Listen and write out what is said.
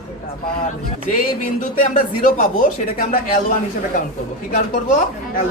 আবার যেই বিন্দুতে আমরা জিরো পাবো, সেটাকে আমরা L1 হিসেবে কাউন্ট করব। কি কাউন্ট করব?